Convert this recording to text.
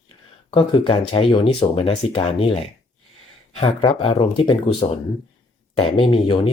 ก็คือการใช้โยนิโสมนสิการนี่แหละ หากรับอารมณ์ที่เป็นกุศล แต่ไม่มีโยนิ